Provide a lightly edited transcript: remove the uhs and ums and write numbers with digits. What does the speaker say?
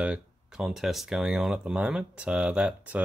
contest going on at the moment. That